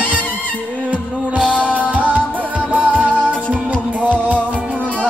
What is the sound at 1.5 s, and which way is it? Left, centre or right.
Music, left.